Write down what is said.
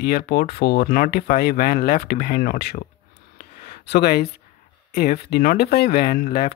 Airport 4 notify when left behind not show. So guys, if the notify when left